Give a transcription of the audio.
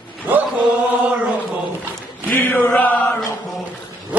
Roko, roko, lirura roko.